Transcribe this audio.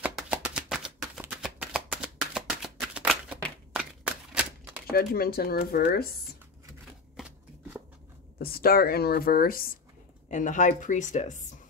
Judgment in reverse, the Star in reverse, and the High Priestess.